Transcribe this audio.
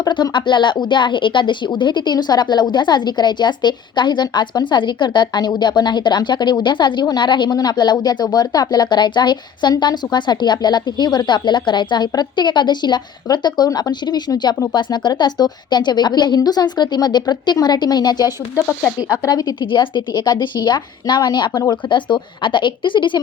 प्रथम आपल्याला उद्या आहे एकादशी. उदय तिथीनुसार आपल्याला उद्या साजरी करायची असते. काही जण आज पण साजरी करतात आणि उद्या पण आहे. तर आमच्याकडे उद्या साजरी होणार आहे, म्हणून आपल्याला उद्याचं व्रत आपल्याला करायचं आहे. संतान सुखासाठी आपल्याला हे व्रत आपल्याला करायचं आहे. प्रत्येक एकादशीला व्रत करून आपण श्री विष्णूची आपण उपासना करत असतो. त्यांच्या वेगवेगळ्या हिंदू संस्कृतीमध्ये प्रत्येक मराठी महिन्याच्या शुद्ध पक्षातील 11वी तिथी जी असते ती एकादशी या नावाने आपण ओळखत असतो. आता 31 डिसेंबर.